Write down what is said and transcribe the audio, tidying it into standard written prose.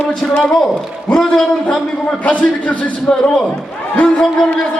실현하고 무너져가는 대한민국을 다시 일으킬 수 있습니다. 여러분, 윤석열을 위해서.